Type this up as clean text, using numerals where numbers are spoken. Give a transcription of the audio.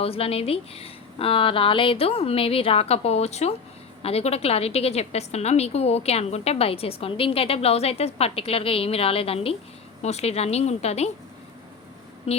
బ్లౌజులు అనేది రాలేదు, మేబీ రాకపోవచ్చు. అది కూడా క్లారిటీగా చెప్పేస్తున్నా. మీకు ఓకే అనుకుంటే బై చేసుకోండి. దీనికైతే బ్లౌజ్ అయితే పర్టికులర్గా ఏమీ రాలేదండి, మోస్ట్లీ రన్నింగ్ ఉంటుంది.